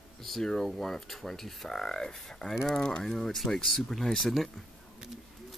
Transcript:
0, 1 of 25. I know, it's like super nice, isn't it?